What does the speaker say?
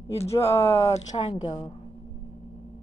You draw a triangle.